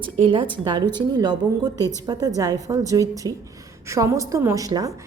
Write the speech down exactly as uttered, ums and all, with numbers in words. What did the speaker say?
এলাচ, দারুচিনি, লবঙ্গ, তেজপাতা, জায়ফল, জয়িত্রী সমস্ত মশলা।